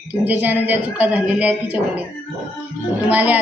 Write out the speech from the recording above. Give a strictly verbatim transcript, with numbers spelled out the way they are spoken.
तुमच्याच्यानं ज्या चुका झालेल्या आहेत तिच्यामुळे तुम्हाला.